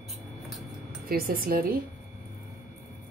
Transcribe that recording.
फिर से स्लरी।